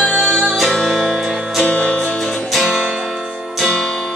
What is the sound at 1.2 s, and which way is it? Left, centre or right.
Music, centre.